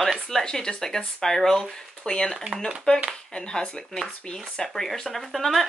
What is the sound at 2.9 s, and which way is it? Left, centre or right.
Speech, left.